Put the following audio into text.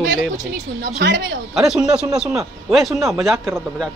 कुछ नहीं सुनना, भाड़ में जाओ। अरे सुनना सुनना सुनना, ओए सुनना, मजाक कर रहा था, मजाक।